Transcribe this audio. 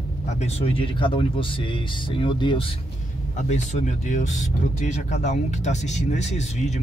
Abençoe o dia de cada um de vocês. Senhor Deus, abençoe, meu Deus, proteja cada um que está assistindo esses vídeos.